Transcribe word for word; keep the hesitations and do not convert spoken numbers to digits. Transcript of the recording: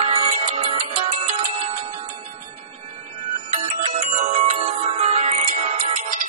(no speech)